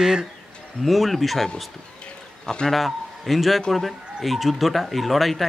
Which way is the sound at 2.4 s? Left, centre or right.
Centre.